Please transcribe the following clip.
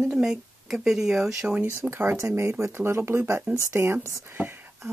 To make a video showing you some cards I made with little blue button stamps.